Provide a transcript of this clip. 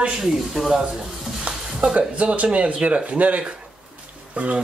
Myśli tym razem. Ok, zobaczymy, jak zbiera cleanerek.